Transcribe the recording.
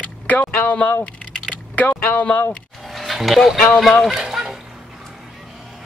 Go Elmo. Go Elmo. Go Elmo.